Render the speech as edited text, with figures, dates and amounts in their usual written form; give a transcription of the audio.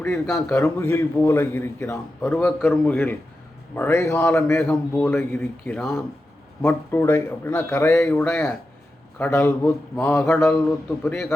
எப்படி இருக்கான்? கருமுகில் போல இருக்கிறான். பருவக்கருமுகில் மழைக்கால மேகம் போல இருக்கிறான். மட்டுடை அப்படின்னா கரையுடைய கடல் உத் மாகடல் ஒத்து பெரிய.